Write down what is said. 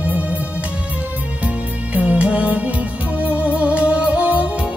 江湖。